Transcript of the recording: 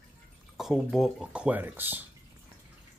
Cobalt Aquatics.